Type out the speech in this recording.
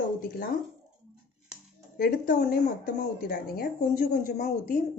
ஊற்றிக்கலாம். எடுத்த உடனே மொத்தமாக ஊற்றிடாதீங்க, கொஞ்சம் கொஞ்சமாக ஊற்றி.